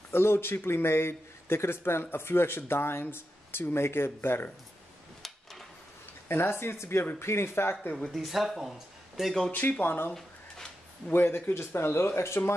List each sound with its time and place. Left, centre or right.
0.1 s speech: left
5.2 s a sound: centre
6.2 s speech: left
8.1 s speech: centre
9.5 s speech: left